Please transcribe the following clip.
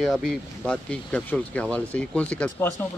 अभी बात की कैप्सूल्स के हवाले से, ये कौन सी?